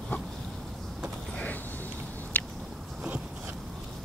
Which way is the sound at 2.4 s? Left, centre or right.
Left.